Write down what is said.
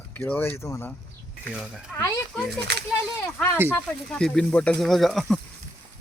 केळं बघायचे तुम्हाला, हे बघा. आई, कोणते पिकलेले? हा, सापडले. हे बिनबोटाचं बघा.